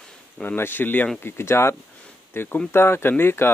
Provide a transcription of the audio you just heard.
Na shiliang ki kejat te kumta kane ka.